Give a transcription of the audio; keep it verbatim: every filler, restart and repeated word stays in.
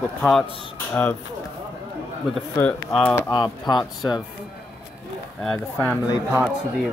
Were parts of were the fir- are, are parts of uh, the family, parts of the.